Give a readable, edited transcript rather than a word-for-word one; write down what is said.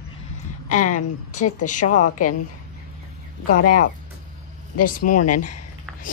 Took the shock and got out this morning.